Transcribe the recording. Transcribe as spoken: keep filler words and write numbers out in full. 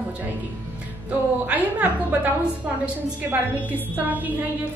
हो जाएगी। तो आइए मैं आपको बताऊं इस फाउंडेशन के बारे में किस तरह की है ये।